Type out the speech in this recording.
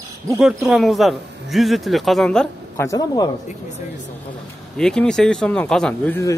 Бул көрүп турганыңыздар 100 литрлик казандар. Канчадан буларыңыз? 2800 сом казан. 2800 сомдон казан. Өзүбүздө.